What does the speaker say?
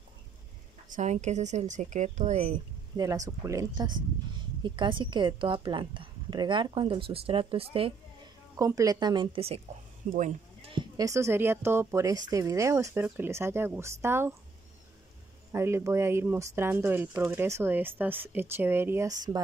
Saben que ese es el secreto de las suculentas y casi que de toda planta. Regar cuando el sustrato esté completamente seco. Bueno, esto sería todo por este video. Espero que les haya gustado. Ahí les voy a ir mostrando el progreso de estas echeverias.